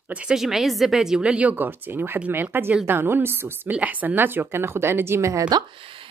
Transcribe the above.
غتحتاجي معايا الزبادي ولا اليوغورت، يعني واحد المعلقة ديال دانون مسوس، من الأحسن nature، كناخذ أنا ديما هذا.